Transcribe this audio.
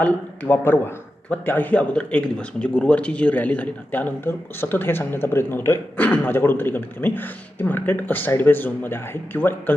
किंवा परवा किंवा त्याही अगोदर एक दिवस, म्हणजे गुरुवारची जी रॅली झाली ना, त्यानंतर सतत हे सांगण्याचा प्रयत्न होतो आहे माझ्याकडून तरी कमीत कमी की मार्केट साईडवेज झोनमध्ये आहे किंवा.